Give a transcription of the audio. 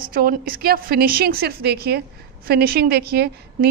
Stone. इसकी आप finishing सिर्फ देखिए, फिनिशिंग देखिए।